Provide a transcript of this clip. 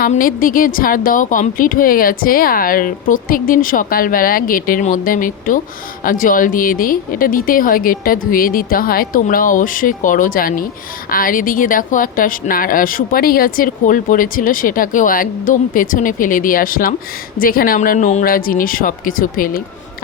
সামনের দিকে ঝাড় দেওয়া কমপ্লিট হয়ে গেছে। আর প্রত্যেক দিন সকালবেলা গেটের মধ্যে আমি একটু জল দিয়ে দিই, এটা দিতেই হয়, গেটটা ধুয়ে দিতে হয়, তোমরা অবশ্যই করো জানি। আর এদিকে দেখো একটা সুপারি গাছের খোল পড়েছিল, সেটাকেও একদম পেছনে ফেলে দিয়ে আসলাম, যেখানে আমরা নোংরা জিনিস সব কিছু ফেলি।